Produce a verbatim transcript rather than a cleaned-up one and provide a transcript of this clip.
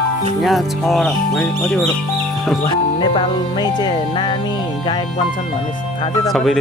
यहाँ छवटा, मैले कतिवटा। नेपालमै चाहिँ नामी गायक बन्छन् भन्ने थाहा थियो? सबैले।